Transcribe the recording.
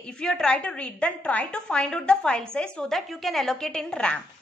If you try to read, then try to find out the file size so that you can allocate in RAM.